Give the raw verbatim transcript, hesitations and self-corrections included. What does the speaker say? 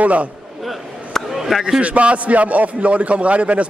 Dankeschön. Viel Spaß, wir haben offen, Leute kommen rein und werden das